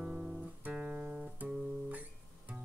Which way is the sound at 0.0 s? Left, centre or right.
Centre.